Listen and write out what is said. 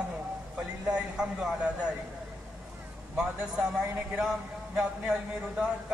हूँ। फलिल्लाहिल हम्दु अला ज़ालिक। मुअज़्ज़ज़ सामाईन किराम, मैं अपने इल्मी रुदाद।